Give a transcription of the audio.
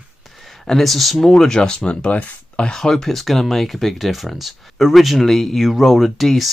And it's a small adjustment, but I hope it's going to make a big difference. Originally, you rolled a d6.